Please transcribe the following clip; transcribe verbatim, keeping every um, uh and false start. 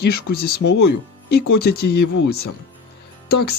Діжку зі смолою і котять її вулицями. Так.